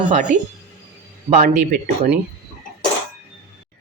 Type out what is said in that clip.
పాటి బాండీ పెట్టుకొని.